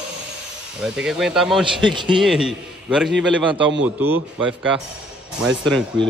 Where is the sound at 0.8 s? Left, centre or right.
Centre.